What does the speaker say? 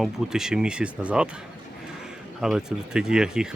Бути ще місяць назад, але тоді як їхав.